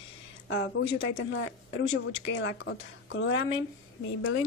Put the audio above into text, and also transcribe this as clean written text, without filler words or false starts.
Použiju tady tenhle růžovoučkej lak od Coloramy Maybelline.